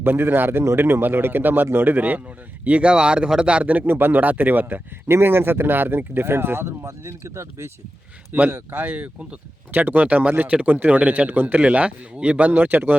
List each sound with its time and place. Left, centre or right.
0.0 s speech: right
2.6 s a man's voice: right
3.8 s speech: right
5.1 s speech: right
8.3 s a man's voice: right
12.5 s speech: right